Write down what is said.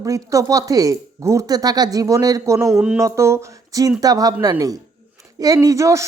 বৃত্তপথে ঘুরতে থাকা জীবনের কোনো উন্নত চিন্তাভাবনা নেই। এ নিজস্ব।